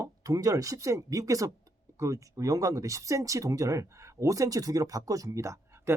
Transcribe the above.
동전을 10cm, 미국에서 그 연구한 건데 10cm 동전을 5cm 두 개로 바꿔줍니다.